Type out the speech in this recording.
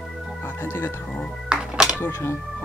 把它这个头做成。